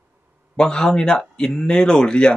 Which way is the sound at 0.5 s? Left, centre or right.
Centre.